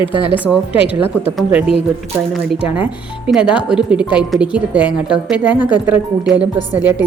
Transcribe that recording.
എടുത്താൽ നല്ല സോഫ്റ്റ് ആയിട്ടുള്ള കുത്തപ്പം റെഡി ആയി കിട്ടും. അതിന് വേണ്ടിയിട്ടാണ്. പിന്നെ അതാ ഒരു പിടി കൈപ്പിടിക്ക് ഇത് തേങ്ങ കേട്ടോ. ഇപ്പോൾ തേങ്ങ എത്ര കൂട്ടിയാലും പ്രശ്നമില്ല.